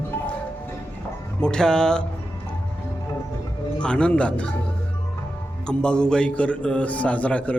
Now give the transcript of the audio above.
मोठ्या आनंदात अंबाजोगाईकर साजरा करत.